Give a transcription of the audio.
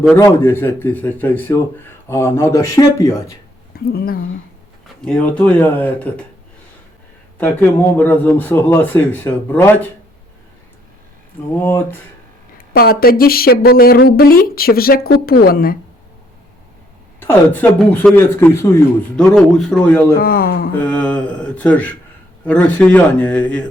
Збирав 10 тисяч, та й все, а треба ще 5. Ну. І ото я таким образом согласився брати. Вот. Па, тоді ще були рублі чи вже купони? Та це був Совєтський Союз. Дорогу строяли, це ж росіяни.